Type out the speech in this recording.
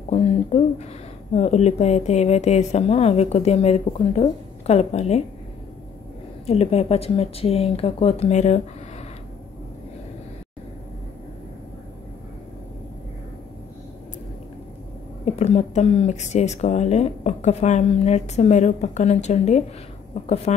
కలుపుకుంటూ ఉల్లిపాయ అయితే ఏవైతే వేసామో అవి కొద్దిగా మెదుపుకుంటూ కలపాలి. ఉల్లిపాయ, పచ్చిమిర్చి, ఇంకా కొత్తిమీర. ఇప్పుడు మొత్తం మిక్స్ చేసుకోవాలి. ఒక 5 మినిట్స్ మీరు పక్కన ఉంచండి. ఒక 5